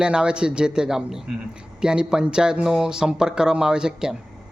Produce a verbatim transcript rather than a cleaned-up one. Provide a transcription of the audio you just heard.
આવે છે જે તે ગામની, ત્યાંની પંચાયતનો સંપર્ક કરવામાં આવે છે કેમ?